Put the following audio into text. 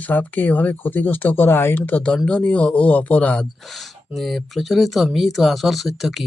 সাপকে এভাবে ক্ষতিগ্রস্ত করা আইনত দণ্ডনীয় ও অপরাধ। প্রচলিত মিথ ও আসল সত্য কী?